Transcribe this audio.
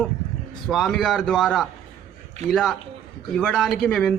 స్వామిగారి ద్వారా ఇలా ఇవ్వడానికి మేము.